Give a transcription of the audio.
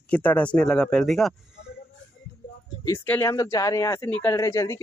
कितना ढसने लगा पैर, दिखा। इसके लिए हम लोग जा रहे हैं, यहाँ से निकल रहे हैं जल्दी।